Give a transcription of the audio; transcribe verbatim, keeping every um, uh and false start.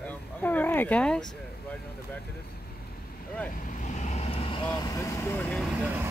All right, guys. Riding on the back of this. All right. Um, let's go ahead and uh,